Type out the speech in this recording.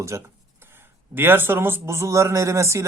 Olacak. Diğer sorumuz buzulların erimesiyle